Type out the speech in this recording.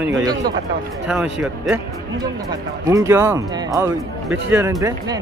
문경도 갔다 왔어요. 찬원 씨가, 예? 문경도 갔다 왔어요. 문경. 네. 아, 며칠 전인데? 네.